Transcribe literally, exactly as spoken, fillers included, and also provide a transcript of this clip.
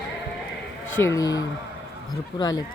शेळी भरपूर आलेत.